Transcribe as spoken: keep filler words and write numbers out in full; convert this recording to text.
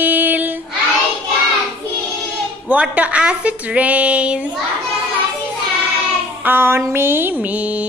I can feel water as it rains. Water as it rains. On me, me.